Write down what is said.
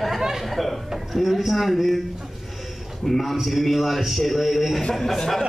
Every time, dude. Mom's giving me a lot of shit lately.